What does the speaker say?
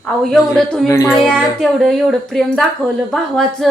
अहो, एवढं तुम्ही माया, तेवढं एवढं प्रेम दाखवलं भावाचं.